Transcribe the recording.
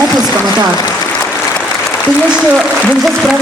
Оплесками, так. Тому що ви вже справді.